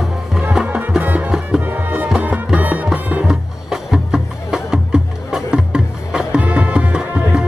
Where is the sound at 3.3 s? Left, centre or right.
Centre.